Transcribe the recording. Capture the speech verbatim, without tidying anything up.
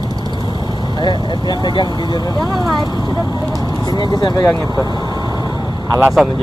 Ayo, itu yang pegang di Janganlah, itu sudah pegang. Sini aja saya pegang itu. Alasan aja.